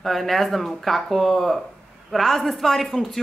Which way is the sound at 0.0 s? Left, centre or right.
Centre.